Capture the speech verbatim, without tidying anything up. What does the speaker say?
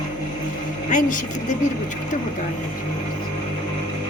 Aynı şekilde bir buçuk da buradan yapıyoruz.